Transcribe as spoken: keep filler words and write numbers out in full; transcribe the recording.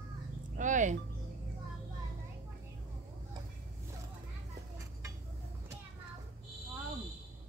Ơi. Không.